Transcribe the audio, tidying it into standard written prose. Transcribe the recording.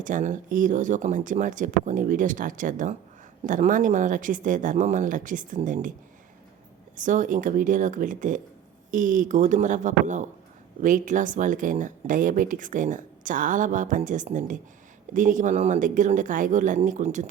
Channel. ఈరోజు ఒక మంచి మాట చెప్పుకొని వీడియో స్టార్ట్ చేద్దాం. ధర్మాన్ని మనం రక్షిస్తే ధర్మం మనం రక్షిస్తుందండి. సో ఇంకా వీడియోలోకి వెళితే ఈ గోధుమ రవ్వ పులావ్ వెయిట్ లాస్ వాళ్ళకైనా డయాబెటిక్స్కైనా చాలా బాగా పనిచేస్తుందండి. దీనికి మనం మన దగ్గర ఉండే కాయగూరలు అన్నీ కొంచెం.